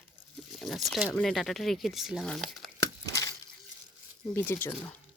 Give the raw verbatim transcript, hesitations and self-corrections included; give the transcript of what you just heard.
গাছটা মানে ডাটাটা রেখে দিছিলাম আমি বীজের জন্য।